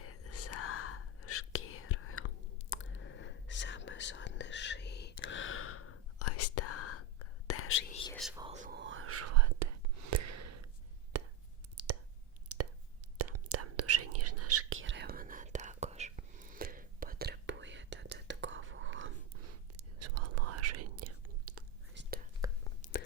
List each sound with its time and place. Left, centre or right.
0.0 s whispering: left
8.1 s whispering: centre
8.5 s whispering: right
11.1 s a sound: right
11.8 s clicking: right
12.5 s plop: right
13.1 s whispering: right
22.0 s whispering: right
22.4 s whispering: centre
22.8 s whispering: left